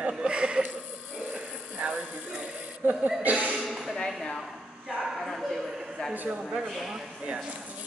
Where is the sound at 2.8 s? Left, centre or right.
Right.